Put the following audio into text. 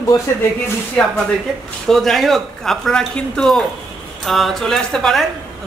বসে দেখিয়ে দিচ্ছি আপনাদেরকে। তো যাই হোক, আপনারা কিন্তু চলে আসতে পারেন।